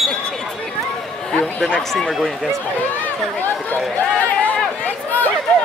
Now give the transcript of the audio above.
The next team we're going against, the Kaya.